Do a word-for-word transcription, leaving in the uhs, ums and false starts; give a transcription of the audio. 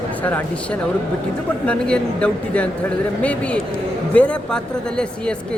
Sir, ಆ decision ಅವ್ರಿಗೆ ಬಿಟ್ಟಿದ್ದು. ಬಟ್ ನನಗೇನು ಡೌಟ್ ಇದೆ ಅಂತ ಹೇಳಿದ್ರೆ, ಮೇ ಬಿ ಬೇರೆ ಪಾತ್ರದಲ್ಲೇ C S K.